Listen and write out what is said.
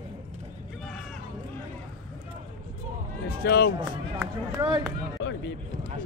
Yes, Jones.